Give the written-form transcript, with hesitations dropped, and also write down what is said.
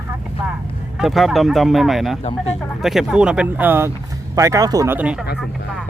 สภาพดำๆใหม่ๆนะ ดำปี แต่เข็บคู่นะเป็นปลาย90เนาะตัวนี้ 90ปลาย